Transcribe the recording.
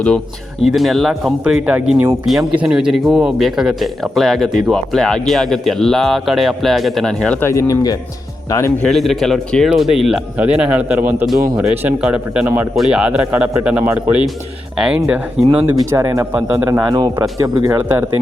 ಇದನ್ನೆಲ್ಲ ಕಂಪ್ಲೀಟಾಗಿ ನೀವು PM Kisan ಯೋಜನೆಗೂ ಬೇಕಾಗತ್ತೆ, ಅಪ್ಲೈ ಆಗುತ್ತೆ. ಇದು ಅಪ್ಲೈ ಆಗೇ ಆಗುತ್ತೆ, ಎಲ್ಲ ಕಡೆ ಅಪ್ಲೈ ಆಗುತ್ತೆ. ನಾನು ಹೇಳ್ತಾ ಇದ್ದೀನಿ ನಿಮಗೆ. ನಾನು ನಿಮ್ಗೆ ಹೇಳಿದರೆ ಕೆಲವ್ರು ಕೇಳೋದೇ ಇಲ್ಲ. ಅದೇ ನಾನು ಹೇಳ್ತಾ ಇರುವಂಥದ್ದು, ರೇಷನ್ ಕಾರ್ಡ್ ಅಪ್ಡೇಟನ್ನು ಮಾಡ್ಕೊಳ್ಳಿ, ಆಧಾರ್ ಕಾರ್ಡ್ ಅಪ್ಡೇಟನ್ನು ಮಾಡ್ಕೊಳ್ಳಿ. ಆ್ಯಂಡ್ ಇನ್ನೊಂದು ವಿಚಾರ ಏನಪ್ಪ ಅಂತಂದರೆ, ನಾನು ಪ್ರತಿಯೊಬ್ಬರಿಗೂ ಹೇಳ್ತಾ ಇರ್ತೀನಿ.